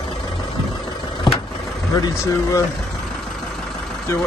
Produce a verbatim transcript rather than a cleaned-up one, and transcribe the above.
Ready to uh, do.